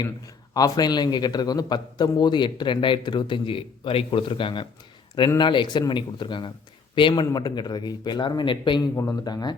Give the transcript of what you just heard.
ஆஃப்லைனில் இங்கே கட்டுறதுக்கு வந்து 19/8/2025 வரைக்கும் கொடுத்துருக்காங்க. 2 நாள் எக்ஸ்டெண்ட் பண்ணி கொடுத்துருக்காங்க. பேமெண்ட் மட்டும் கட்டுறதுக்கு. இப்போ எல்லாருமே நெட் பேங்கிங் கொண்டு வந்துட்டாங்க.